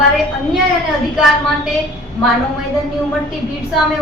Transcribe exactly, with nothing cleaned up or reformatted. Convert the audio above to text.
અન્યાય અને અધિકાર માટે માનવ મેદાનની ઉમટતી ભીડ સામે.